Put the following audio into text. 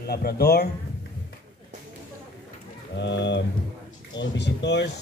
Labrador, all visitors.